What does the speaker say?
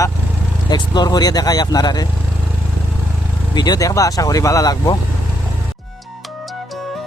Explore করিয়া দেখাই আপনারারে। Video দেখবা, আশা করি ভালা লাগবো।